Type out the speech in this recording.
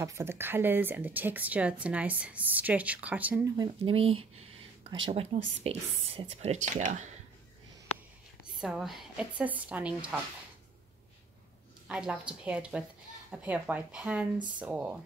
For the colors and the texture, it's a nice stretch cotton. Let me, gosh, I've got no space. Let's put it here. So it's a stunning top. I'd love to pair it with a pair of white pants or